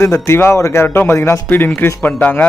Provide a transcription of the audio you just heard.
இந்த திவாவோட கேரக்டரும் பார்த்தீங்கன்னா ஸ்பீட் இன்க்ரீஸ் பண்ணிட்டாங்க.